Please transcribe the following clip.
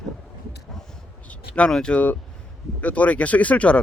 나는 저 돌에 계속 있을 줄 알았.